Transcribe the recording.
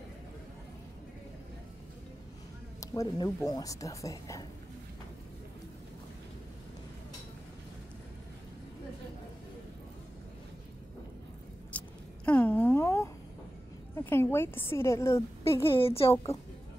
Where the newborn stuff at? Oh, I can't wait to see that little big head joker.